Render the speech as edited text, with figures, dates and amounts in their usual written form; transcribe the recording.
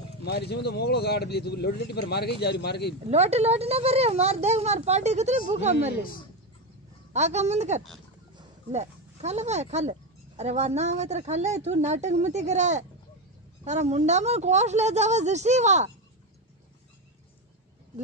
मारी से तो मोकलो गाड़ भी तू लोटी लोटी पर मार गई जा रही, मार गई। लोटी लोटी ना पर मार देख, मार पार्टी कितनी भूखा मरे। आका बंद कर। ले, खा ले भाई, खा ले। अरे वाह, ना आवे तेरे खा ले, तू नाटक मती करे। तारा मुंडा में कोस ले जावे जसी वा।